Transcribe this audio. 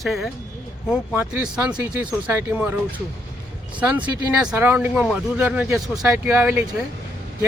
છે. હું 35 સન સિટી સોસાયટીમાં રહું છું. સન સિટીના સરાઉન્ડિંગમાં મધુદરની જે સોસાયટીઓ આવેલી છે.